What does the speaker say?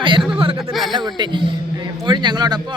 പേരൊന്നും മറക്കത്തില്ല. നല്ല കുട്ടി, എപ്പോഴും ഞങ്ങളോടൊപ്പം.